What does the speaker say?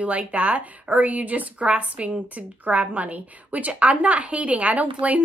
Like that? Or are you just grasping to grab money? Which I'm not hating. I don't blame